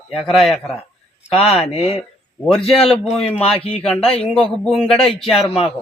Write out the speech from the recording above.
ఎకరా ఎకరా. కానీ ఒరిజినల్ భూమి మాకు ఇవ్వకుండా ఇంకొక భూమి కూడా ఇచ్చారు మాకు.